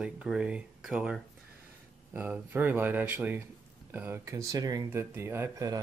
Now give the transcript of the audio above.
Slate gray color. Very light actually, considering that the iPad.